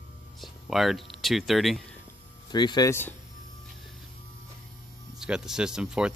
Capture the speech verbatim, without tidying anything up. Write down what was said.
It's wired two thirty, three phase. It's got the system four.